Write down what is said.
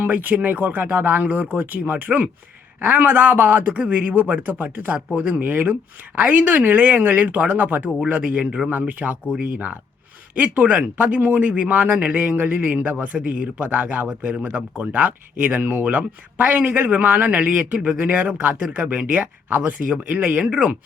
மும்பை, சென்னை, கொல்கத்தா, பெங்களூர், கொச்சி மற்றும் அகமதாபாத்துக்கு விரிவுபடுத்தப்பட்டு தற்போது மேலும் 5 நிலையங்களில் தொடங்கப்பட்டு உள்ளது என்றும் அமித்ஷா கூறினார். இத்துடன் 13 விமான நிலையங்களில் இந்த வசதி இருப்பதாக அவர் பெருமிதம் கொண்டார். இதன் மூலம் பயணிகள் விமான நிலையத்தில் வெகுநேரம் காத்திருக்க வேண்டிய அவசியம் இல்லை என்றும்.